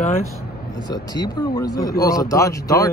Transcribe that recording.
Guys. It's a T-Bird? What is it? Oh, it's a Dodge Dart.